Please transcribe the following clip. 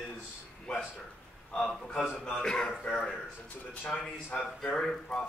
Is Western because of non-tariff barriers. And so the Chinese have very